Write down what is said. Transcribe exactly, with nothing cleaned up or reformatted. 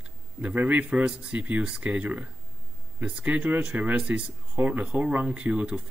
The very first C P U scheduler. The scheduler traverses whole, the whole run queue to